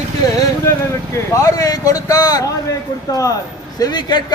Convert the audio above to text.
குருடர்களுக்கு பார்வையை கொடுத்தார். பார்வையை கொடுத்தார். செவி கேட்க.